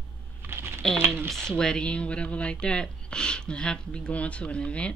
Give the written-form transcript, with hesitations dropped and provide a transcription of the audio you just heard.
And I'm sweaty and whatever like that. I have to be going to an event.